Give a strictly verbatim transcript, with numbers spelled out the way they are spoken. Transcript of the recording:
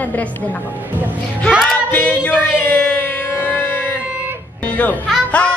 Dress din ako. Happy New Year! Go!